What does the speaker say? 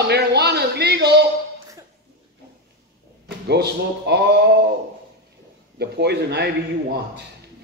Marijuana is legal. Go smoke all the poison ivy you want.